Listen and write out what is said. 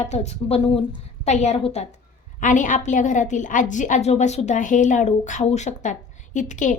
बनवून तयार होतात आणि आपल्या घरातील आजी आजोबासुद्धा हे लाडू खाऊ शकतात, इतके.